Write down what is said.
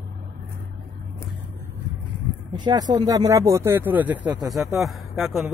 Сейчас он там работает вроде кто-то, зато как он.